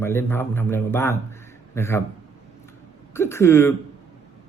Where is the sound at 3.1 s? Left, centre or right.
Centre.